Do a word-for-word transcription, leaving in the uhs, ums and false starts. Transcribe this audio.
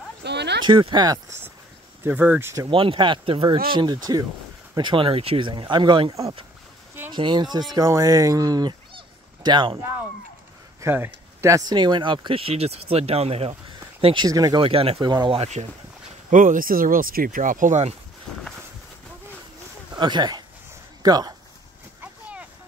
Going up? Two paths diverged. One path diverged into two. Which one are we choosing? I'm going up. James, James is going down. Down. Okay. Destiny went up because she just slid down the hill. I think she's going to go again if we want to watch it. Oh, this is a real steep drop. Hold on. Okay. Go. I can't.